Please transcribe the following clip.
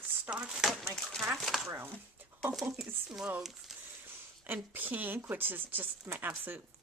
Stocked up my craft room. Holy smokes. And pink, which is just my absolute